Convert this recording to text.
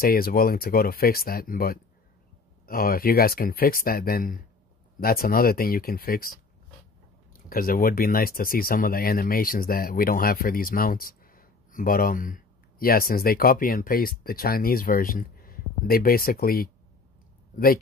Is willing to go to fix that, but if you guys can fix that, then that's another thing you can fix, because it would be nice to see some of the animations that we don't have for these mounts. But yeah, since they copy and paste the Chinese version, they